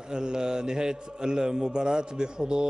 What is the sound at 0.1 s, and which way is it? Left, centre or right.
A man's voice, right.